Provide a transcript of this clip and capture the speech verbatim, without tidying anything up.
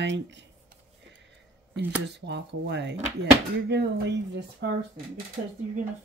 And just walk away. Yeah, you're gonna leave this person because you're gonna